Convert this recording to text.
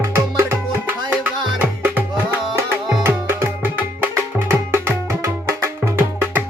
তোমার কোথায় বাড়ি ঘর?